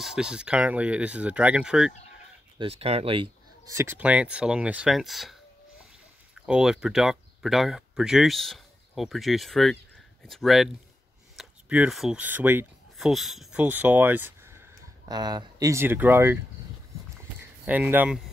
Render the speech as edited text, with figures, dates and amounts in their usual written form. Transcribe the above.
This is a dragonfruit. There's currently 6 plants along this fence. All have produce fruit. It's red, it's beautiful, sweet, full size, easy to grow, and